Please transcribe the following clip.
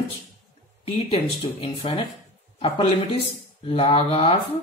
T tends to infinite, upper limit is log of.